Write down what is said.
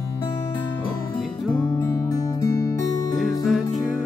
Only do is that you.